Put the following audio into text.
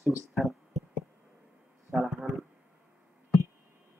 Semester tusaale ahaan.